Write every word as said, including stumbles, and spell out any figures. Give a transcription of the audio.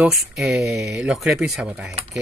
Los, eh, los Creeping Sabotaje, que